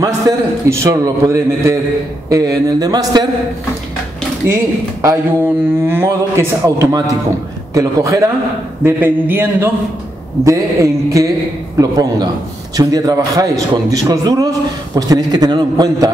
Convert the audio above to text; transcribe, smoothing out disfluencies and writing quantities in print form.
Master y solo lo podré meter en el de master. Y hay un modo que es automático, que lo cogerá dependiendo de en qué lo ponga. Si un día trabajáis con discos duros, pues tenéis que tenerlo en cuenta.